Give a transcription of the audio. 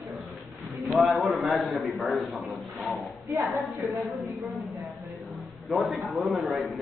Well, I would imagine they'd be burning something small. Yeah, that's true, they would be burning that, but it's. The only thing blooming right